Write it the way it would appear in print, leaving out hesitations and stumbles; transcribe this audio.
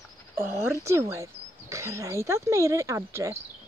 O'r diwedd, cyrhaeddodd Meiri adref.